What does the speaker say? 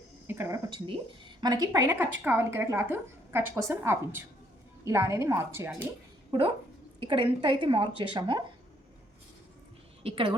ఇక్కడ వరకు వచ్చింది. మనకి పైన ఖర్చు కావాలి కదా క్లాత్, ఖర్చు కోసం హాఫ్ ఇంచ్ ఇలా అనేది మార్క్ చేయాలి. ఇప్పుడు ఇక్కడ ఎంత అయితే మార్క్ చేసామో ఇక్కడ కూడా.